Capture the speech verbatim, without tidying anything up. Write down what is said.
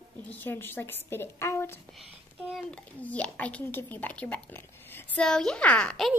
And he can just like spit it out. And yeah, I can give you back your Batman. So yeah, anyway.